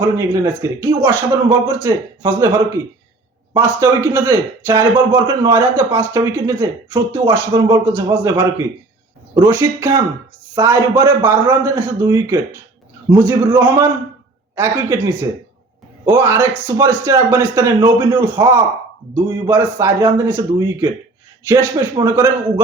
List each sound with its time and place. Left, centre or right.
0.0 s a man's voice: centre
3.5 s a man's voice: centre